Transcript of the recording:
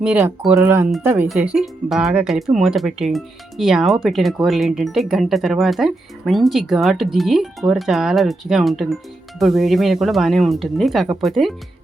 మీరు ఆ కూరలో అంతా వేసేసి బాగా కలిపి మూత పెట్టేయండి. ఈ ఆవ పెట్టిన కూరలు ఏంటంటే గంట తర్వాత మంచి ఘాటు దిగి కూర చాలా రుచిగా ఉంటుంది. ఇప్పుడు వేడి మీద కూడా బాగానే ఉంటుంది. కాకపోతే